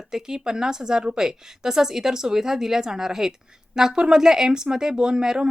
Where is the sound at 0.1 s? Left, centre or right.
Centre.